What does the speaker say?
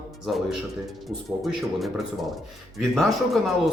залишити у спокій, щоб вони працювали. Від нашого каналу.